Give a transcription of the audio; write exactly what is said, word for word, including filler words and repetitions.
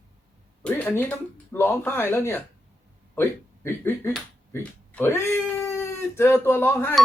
เฮ้ย อันนี้น้ำร้องไห้แล้วเนี่ย เฮ้ยเฮ้ยเฮ้ยเฮ้ยเฮ้ยเฮ้ย เจอตัวร้องไห้